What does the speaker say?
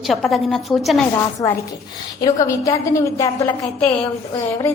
చెప్పదగిన సూచన ఈ రాశి వారికి. ఇది ఒక విద్యార్థిని విద్యార్థులకైతే ఎవరైతే